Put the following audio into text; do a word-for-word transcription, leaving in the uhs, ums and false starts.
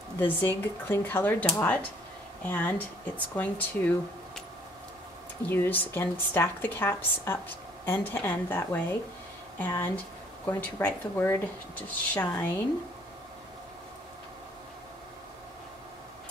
The Zig Kleancolor Dot, and it's going to use, again, stack the caps up end to end that way, and I'm going to write the word just shine.